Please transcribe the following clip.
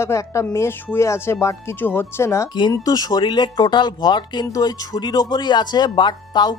দেখো একটা মেয়ে শুয়ে আছে, বাট কিছু হচ্ছে না, কিন্তু শরীরের টোটাল ভর কিন্তু ওই ছুরির ওপরেই আছে, বাট তাও।